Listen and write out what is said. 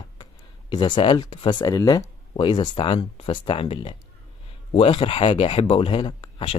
إذا سألت فاسأل الله، وإذا استعنت فاستعن بالله. وآخر حاجة أحب أقولها لك عشان.